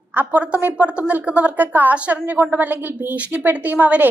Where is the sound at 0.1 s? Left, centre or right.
Right.